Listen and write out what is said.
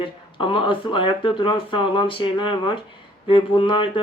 Ama asıl ayakta duran sağlam şeyler var ve bunlar da.